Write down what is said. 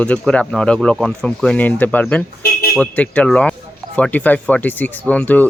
যোগাযোগ করে আপনার অর্ডারগুলো কনফার্ম করে নিয়ে নিতে পারবেন। প্রত্যেকটা লং 45 46 পর্যন্ত।